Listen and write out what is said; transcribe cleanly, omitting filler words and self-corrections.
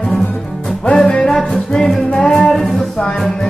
Waving at you, screaming that it's a sign. And